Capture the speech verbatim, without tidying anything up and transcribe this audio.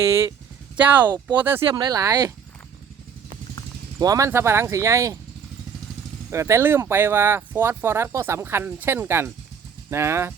เจ้าโพแทสเซียมหลายๆ หัวมันสำปะหลังสีใหญ่ เออแต่ลืมไปว่าฟอสฟอรัสก็สำคัญเช่นกัน นะ